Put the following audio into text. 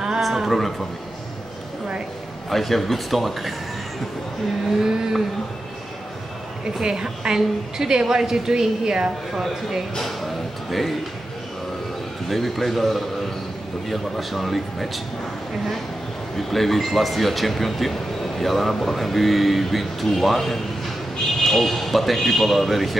It's no problem for me. I have good stomach. Okay, and today what are you doing here for today? Today we play the Myanmar National League match. We play with last year champion team, Yadanarbon, and we win 2-1, and all Pateng people are very happy.